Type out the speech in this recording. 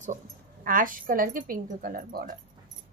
So ash కలర్కి pink colour border.